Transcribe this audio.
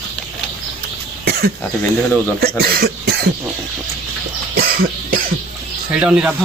আচ্ছা, ভেন্ডি হলে ওজন ফেলে। সেটাও নীরব।